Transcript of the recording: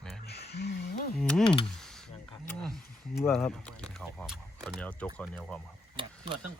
ว่าครับ กินข้าวพร้อมครับ ข้าวเหนียว จกข้าวเหนียวพร้อมครับ อยากจวดตั้ง